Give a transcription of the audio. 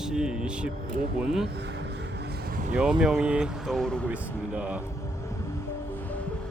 25분 여명이 떠오르고 있습니다.